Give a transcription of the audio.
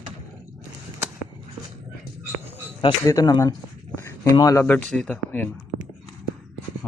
Tapos dito naman, may mga lovebirds dito. Ayan.